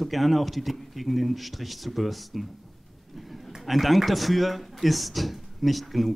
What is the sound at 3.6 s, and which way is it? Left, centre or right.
Speech, centre.